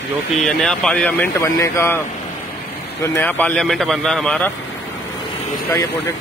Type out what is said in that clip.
जो कि ये नया पार्लियामेंट बनने का, जो नया पार्लियामेंट बन रहा है हमारा, उसका ये प्रोजेक्ट।